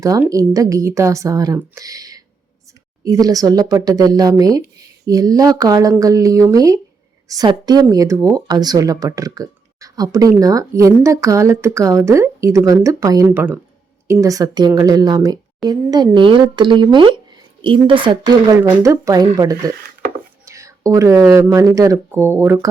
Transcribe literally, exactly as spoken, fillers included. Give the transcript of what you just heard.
தான் இந்த கீதாசாரம். இதில் சொல்லப்பட்டது எல்லாமே எல்லா காலங்கள்லேயுமே சத்தியம் எதுவோ அது சொல்லப்பட்டிருக்கு. அப்படின்னா எந்த காலத்துக்காவது இது வந்து பயன்படும். இந்த சத்தியங்கள் எல்லாமே எந்த நேரத்துலையுமே இந்த சத்தியங்கள் வந்து பயன்படுது. ஒரு மனிதருக்கோ ஒரு.